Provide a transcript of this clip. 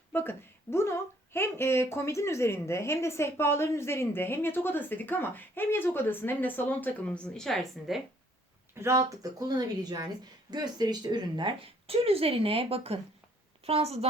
Bakın bunu hem komodin üzerinde hem de sehpaların üzerinde hem yatak odası dedik ama hem yatak odasında hem de salon takımınızın içerisinde rahatlıkla kullanabileceğiniz gösterişli ürünler. Tül üzerine bakın Fransız.